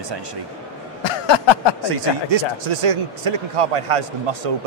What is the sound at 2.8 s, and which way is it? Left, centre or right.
Speech, right.